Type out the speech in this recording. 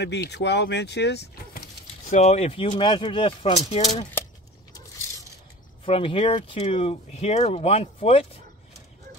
To be 12 inches. So if you measure this from here to here, 1 foot.